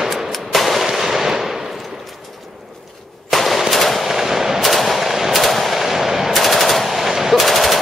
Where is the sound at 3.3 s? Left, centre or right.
Centre.